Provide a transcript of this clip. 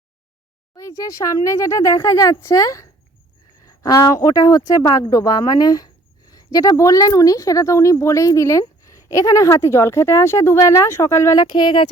ওই যে সামনে যেটা দেখা যাচ্ছে ওটা হচ্ছে বাগডোবা, মানে যেটা বললেন উনি সেটা তো উনি বলেই দিলেন। এখানে হাতি জল খেতে আসে দুবেলা, সকালবেলা খেয়ে গেছে।